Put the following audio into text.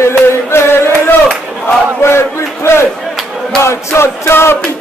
Really, really love, and when we play Manx on Derby.